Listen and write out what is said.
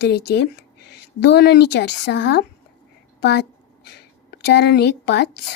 येते 2 आणि 4 6, 5, 4 आणि 1 5.